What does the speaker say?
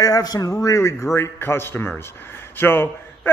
I have some really great customers. So.